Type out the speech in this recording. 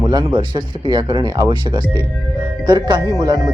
मुलांवर शस्त्रक्रिया करणे आवश्यक असते, तर काही मुलांमध्ये.